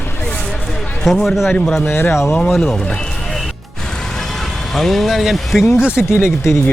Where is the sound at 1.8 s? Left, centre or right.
Left.